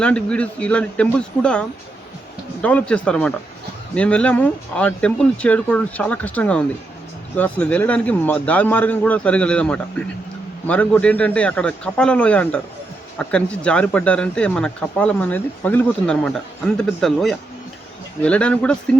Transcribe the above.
ఇలాంటి వీడియోస్, ఇలాంటి టెంపుల్స్ కూడా డెవలప్ చేస్తారన్నమాట. మేము వెళ్ళాము, ఆ టెంపుల్ చేరుకోవడం చాలా కష్టంగా ఉంది. అసలు వెళ్ళడానికి దారి మార్గం కూడా సరిగా లేదన్నమాట. మరొకటి ఏంటంటే అక్కడ కపాల లోయ అంటారు. అక్కడి నుంచి జారి పడ్డారంటే మన కపాలం అనేది పగిలిపోతుంది అనమాట. అంత పెద్ద లోయ. వెళ్ళడానికి కూడా.